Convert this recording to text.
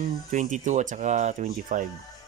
22 at saka 25.